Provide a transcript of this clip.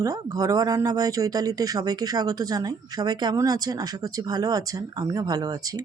ঘরোয়া রান্না বাই চৈতালিতে সবাইকে স্বাগত জানাই। সবাই কেমন আছেন? আশা করছি ভালো আছেন। আমিও ভালো আছি।